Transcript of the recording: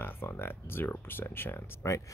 Math on that, 0% chance, right?